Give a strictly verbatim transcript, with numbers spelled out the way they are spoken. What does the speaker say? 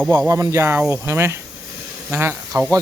บอกว่ามันยาวใช่ไหม นะฮะเขาก็